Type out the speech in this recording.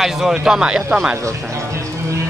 Zoltán. Tamás Zoltán.